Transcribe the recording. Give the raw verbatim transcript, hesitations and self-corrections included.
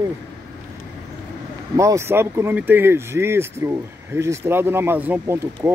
Mal sabe que o nome tem registro, registrado na Amazon ponto com.